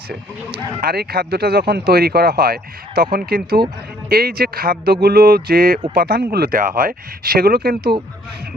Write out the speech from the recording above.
আর এই খাদ্যটা যখন তৈরি করা হয় তখন কিন্তু এই যে খাদ্যগুলো, যে উপাদানগুলো দেওয়া হয় সেগুলো কিন্তু।